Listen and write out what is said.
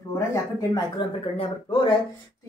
Flow हो रहा है या फिर 10 micro ampere current यहाँ पर फ्लो हो रहा है। तो।